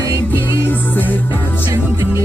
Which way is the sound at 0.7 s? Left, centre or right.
Left.